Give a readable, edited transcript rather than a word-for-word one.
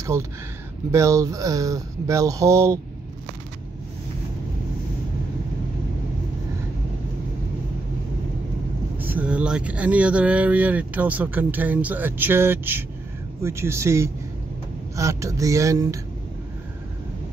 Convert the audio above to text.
Called Bell Hall. So like any other area, it also contains a church, which you see at the end.